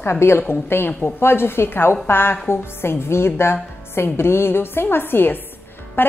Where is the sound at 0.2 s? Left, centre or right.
Left.